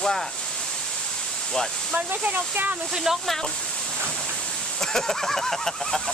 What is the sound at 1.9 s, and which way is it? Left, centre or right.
Speech, right.